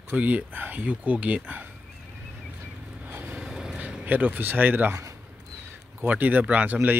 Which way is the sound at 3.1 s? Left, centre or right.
Right.